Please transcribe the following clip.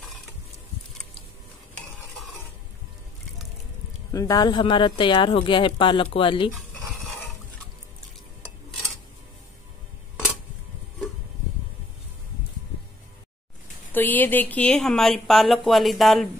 दाल हमारा तैयार हो गया है पालक वाली। तो ये देखिए हमारी पालक वाली दाल